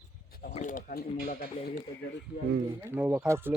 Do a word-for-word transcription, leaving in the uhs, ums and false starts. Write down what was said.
તમારી વખાણની મુલાકાત લેવી હોય તો જરૂરથી. હમ, વખાર ખુલે.